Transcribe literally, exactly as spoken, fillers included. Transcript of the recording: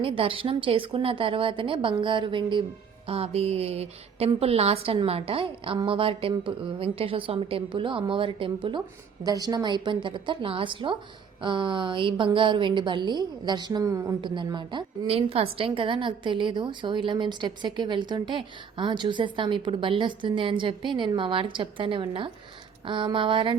దర్శనం చేసుకున్న తర్వాతనే బంగారు వెండి అవి టెంపుల్ లాస్ట్ అన్నమాట. అమ్మవారి టెంపుల్, వెంకటేశ్వర స్వామి టెంపుల్, అమ్మవారి టెంపుల్ దర్శనం అయిపోయిన తర్వాత లాస్ట్లో ఈ బంగారు వెండి బల్లి దర్శనం ఉంటుందన్నమాట. నేను ఫస్ట్ టైం కదా, నాకు తెలియదు. సో ఇలా మేము స్టెప్స్ ఎక్కి వెళ్తుంటే చూసేస్తాం ఇప్పుడు బల్లి వస్తుంది అని చెప్పి నేను మా వాడికి చెప్తానే ఉన్నా. మా వారు.